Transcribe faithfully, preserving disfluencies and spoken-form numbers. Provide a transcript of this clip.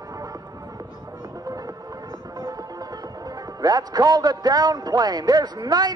That's called a downplane. There's nine.